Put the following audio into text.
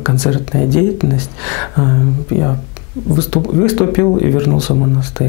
Концертная деятельность. Я выступил и вернулся в монастырь.